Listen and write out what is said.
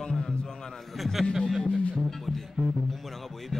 Zwanga na kombo te, kombo nanga boyebi.